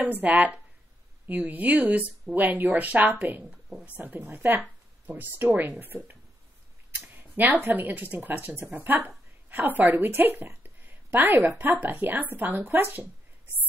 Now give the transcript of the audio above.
That you use when you're shopping or something like that, or storing your food. Now come the interesting questions of Rav Papa. How far do we take that? By Rav Papa, he asked the following question.